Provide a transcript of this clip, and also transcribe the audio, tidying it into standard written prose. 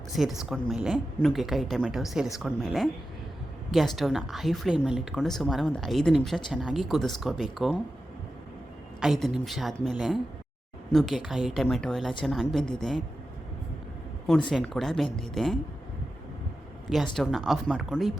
ಸೇರಿಸ್ಕೊಂಡ್ಮೇಲೆ, ನುಗ್ಗೆಕಾಯಿ tomato ಸೇರಿಸ್ಕೊಂಡ್ಮೇಲೆ gas ಸ್ಟವ್ನ high ಫ್ಲೇಮ್ನಲ್ಲಿ ಇಟ್ಕೊಂಡು ಸುಮಾರು ಒಂದು 5 ನಿಮಿಷ ಚೆನ್ನಾಗಿ ಕುದಿಸ್ಕೋಬೇಕು. 5 ನಿಮಿಷ ಆದಮೇಲೆ ನುಗ್ಗೆಕಾಯಿ ಟೊಮೆಟೊ ಎಲ್ಲ ಚೆನ್ನಾಗಿ ಬೆಂದಿದೆ, ಹುಣಸೆಹಣ್ಣು ಕೂಡ ಬೆಂದಿದೆ. ಗ್ಯಾಸ್ ಸ್ಟವ್ನ ಆಫ್ ಮಾಡಿಕೊಂಡು ಈ